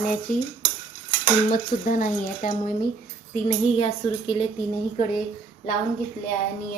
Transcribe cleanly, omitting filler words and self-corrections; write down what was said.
पाण्याची किंमतसुद्धा नाही आहे. त्यामुळे मी तीनही गॅस सुरू केले, तीनहीकडे लावून घेतले आणि.